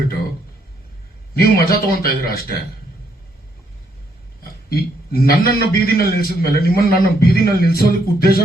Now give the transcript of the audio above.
ಬಿಟ್ಟು ನೀವು ಮಜಾ ತಗೊಂತಾ ಇದೀರ ಅಷ್ಟೇ. ಈ ನನ್ನನ್ನು ಬೀದಿನಲ್ಲಿ ನಿಲ್ಸಿದ ಮೇಲೆ ನಿಮ್ಮನ್ನು ನನ್ನ ಬೀದಿನಲ್ಲಿ ನಿಲ್ಸೋದಕ್ಕೆ ಉದ್ದೇಶ.